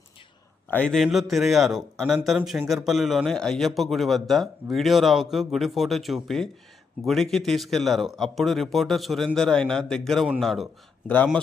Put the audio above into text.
5 ఏండ్లు తిరిగారు. అనంతరం శంకర్పల్లిలోని అయ్యప్ప గుడి వద్ద వీడియోరావుకు గుడి ఫోటో చూపి గుడికి తీసుకెళ్లారు. అప్పుడు రిపోర్టర్ సురేందర్ ఆయన దగ్గర ఉన్నాడు. గ్రామ.